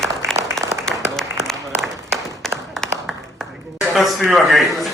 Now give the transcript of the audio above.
Request you again.